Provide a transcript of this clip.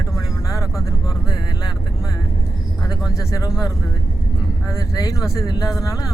8 மணி நேரம் உட்காந்துட்டு போகிறது எல்லா இடத்துக்குமே அது கொஞ்சம் சிரமமாக இருந்தது. அது ட்ரெயின் வசதி இல்லாதனால.